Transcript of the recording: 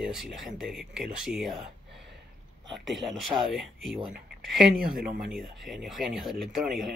Y la gente que lo sigue a Tesla lo sabe. Y bueno, genios de la humanidad, genios, genios de la electrónica.